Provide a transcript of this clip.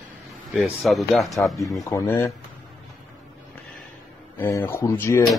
به 110 تبدیل می‌کنه. خروجی.